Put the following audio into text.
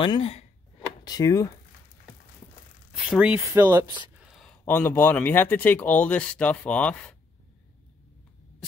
1, 2, 3 Phillips on the bottom. You have to take all this stuff off.